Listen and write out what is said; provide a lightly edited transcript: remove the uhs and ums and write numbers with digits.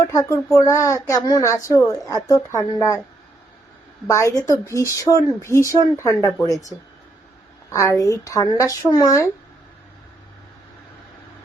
ঠাকুরপোরা কেমন আছো? এত ঠান্ডায় বাইরে তো ভীষণ ভীষণ ঠান্ডা পড়েছে। আর এই ঠান্ডার সময়।